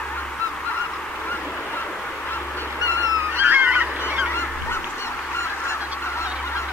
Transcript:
(no speech)